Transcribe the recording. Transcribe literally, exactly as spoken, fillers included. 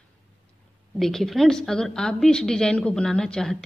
देखिए फ्रेंड्स, अगर आप भी इस डिज़ाइन को बनाना चाहते